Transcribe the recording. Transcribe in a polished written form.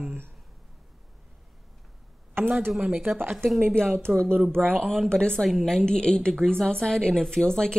I'm not doing my makeup. I think maybe I'll throw a little brow on, but it's like 98 degrees outside and it feels like